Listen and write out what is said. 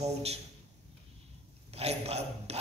About.